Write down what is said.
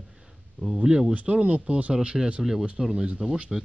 В левую сторону полоса расширяется в левую сторону из-за того, что это